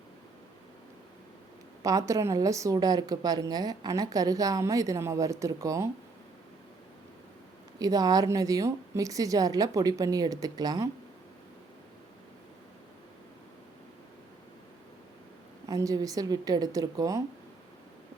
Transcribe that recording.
பாத்திரம் நல்லா சூடாக இருக்குது பாருங்கள். ஆனால் கருகாமல் இது நம்ம வறுத்துருக்கோம். இது ஆறுனதையும் மிக்சி ஜாரில் பொடி பண்ணி எடுத்துக்கலாம். 5 விசில் விட்டு எடுத்துருக்கோம்.